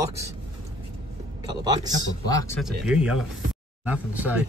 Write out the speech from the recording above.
Bucks. Couple of bucks. Couple of bucks, that's a beauty. I got nothing, so.